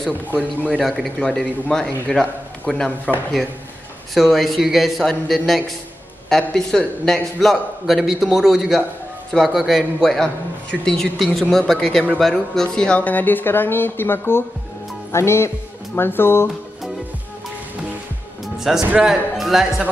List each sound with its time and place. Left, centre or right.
0.7 s a man's voice: centre
4.1 s a man's voice: centre; by 14.4 s left
15.1 s music: left
16.0 s speech: left
18.4 s music: centre
19.0 s a man's voice: centre